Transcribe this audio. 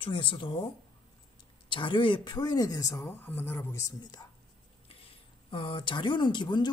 중에서도 자료의 표현에 대해서 한번 알아보겠습니다. 자료는 기본적으로